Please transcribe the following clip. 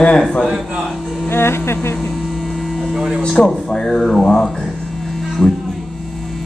Yeah, fuck it. It's called Fire Walk with Me.